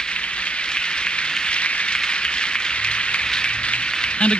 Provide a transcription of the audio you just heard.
And a